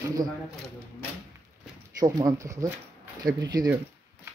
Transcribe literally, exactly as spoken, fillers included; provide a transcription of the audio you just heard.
Line takacağız bunları. Çok mantıklı. Tebrik ediyorum.